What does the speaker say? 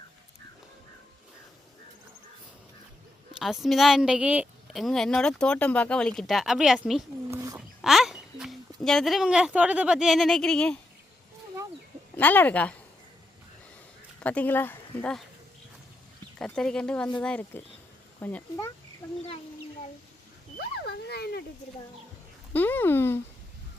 அஸ்மி தான் இன்றைக்கு என்னோட தோட்டம் பார்க்க வலிக்கிட்டா. அப்படி அஸ்மி? ஆ, இங்கே திரும்புங்க. தோட்டத்தை பற்றி என்ன நினைக்கிறீங்க? நல்லா இருக்கா? பார்த்தீங்களா? இந்தா கத்தரிக்கண்டு வந்து தான் இருக்குது கொஞ்சம். வெங்காயங்கள், இவ்வளவு வெங்காயம் நட்டு வச்சிருக்காங்க. ம்.